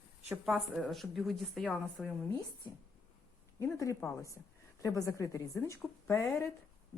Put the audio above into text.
Щоб бігуді стояла на своєму місці і не теліпалося. Треба закрити різиночку перед.